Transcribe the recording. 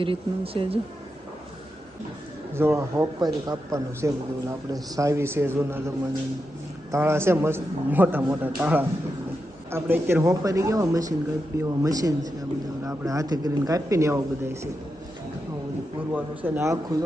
રીતનું છે જો. જો આ હોપારી કાપવાનું છે બધું. આપણે સાવી છે જૂના જમાનાની, તાળા છે મસ્ત મોટા મોટા તાળા. આપણે અત્યારે હોપારી કેવા મશીન કાપી એવા મશીન છે આ બધા. આપણે હાથે કરીને કાપીને એવા બધા છે. આવું બધું પૂરવાનું છે ને આખું.